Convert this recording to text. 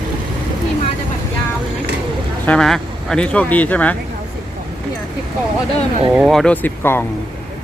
ที่มาจะแบบยาวเลยนะคิว ใช่ไหมอันนี้โชคดีใช่ไหม เนี่ย10กล่องออเดอร์มา โอ้ออเดอร์10กล่อง